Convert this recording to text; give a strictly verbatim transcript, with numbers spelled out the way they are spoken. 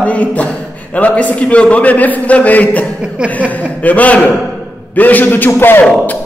Ela pensa que meu nome é Me Fundamenta. Emmanuel, beijo do tio Paulo.